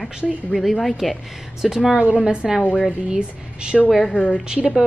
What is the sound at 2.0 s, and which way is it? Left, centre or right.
Speech, right.